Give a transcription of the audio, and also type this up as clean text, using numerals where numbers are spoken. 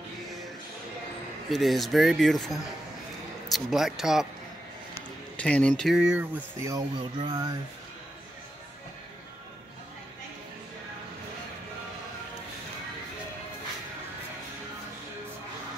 It is very beautiful. Black top, tan interior with the all-wheel drive.